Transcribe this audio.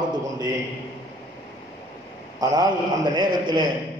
கொண்டேன். ஆனால் அந்த நேரத்தில்